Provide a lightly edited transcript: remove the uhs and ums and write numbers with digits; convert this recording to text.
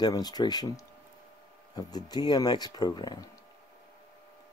Demonstration of the DMX program.